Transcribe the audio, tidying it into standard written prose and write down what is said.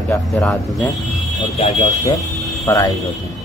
क्या अख्तियारात होते हैं और क्या क्या उसके फ़राइज़ होते हैं।